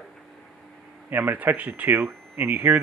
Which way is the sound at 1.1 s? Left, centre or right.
Right.